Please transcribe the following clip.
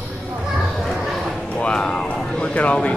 Wow, look at all these.